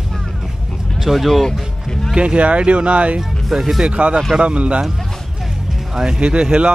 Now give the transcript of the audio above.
ڇو جو ڪنهن کي آئيڊيو نه آهي ته هتي کاڌا ڪهڙا ملندا آهن ۽ هتي حلال.